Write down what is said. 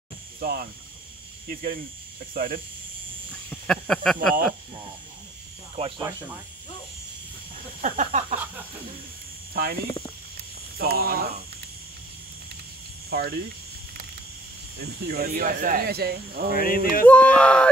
Song. He's getting excited. Small. Small. Question. Question mark. Tiny. Song. Party. In the USA. In the USA. Party in the USA. What?